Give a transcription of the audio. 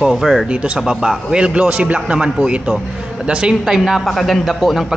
Cover dito sa baba. Well, glossy black naman po ito. At the same time, napakaganda po ng